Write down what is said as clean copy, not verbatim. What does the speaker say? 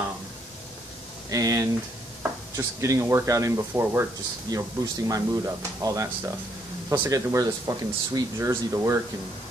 And just getting a workout in before work, just, you know, boosting my mood up, all that stuff. Plus I get to wear this fucking sweet jersey to work and